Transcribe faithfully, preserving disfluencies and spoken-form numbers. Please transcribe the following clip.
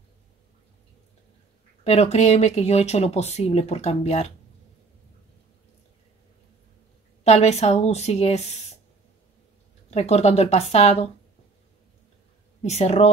Pero créeme que yo he hecho lo posible por cambiar. Tal vez aún sigues recordando el pasado, mis errores.